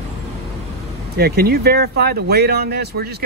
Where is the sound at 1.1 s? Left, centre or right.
Right.